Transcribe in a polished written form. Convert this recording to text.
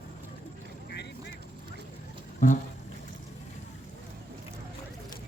ครับ